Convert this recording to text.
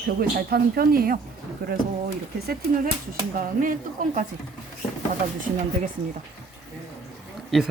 벽을 잘 타는 편이에요. 그래서 이렇게 세팅을 해주신 다음에 뚜껑까지 닫아주시면 되겠습니다. 이.